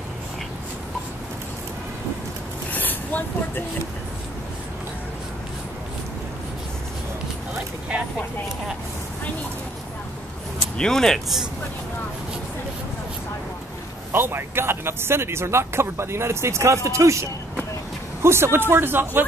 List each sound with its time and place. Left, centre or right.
2.7 s a sound: left
10.8 s speech: centre
14.1 s speech: right